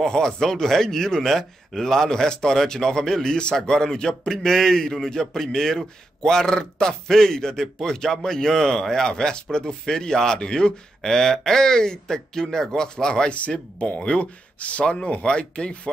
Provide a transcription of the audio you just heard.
Forrozão do Rei Nilo, né? Lá no restaurante Nova Melissa, agora no dia primeiro, quarta-feira, depois de amanhã, é a véspera do feriado, viu? É, eita, que o negócio lá vai ser bom, viu? Só não vai quem for.